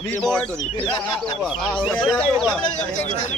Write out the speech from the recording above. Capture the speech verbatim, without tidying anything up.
Keyboard.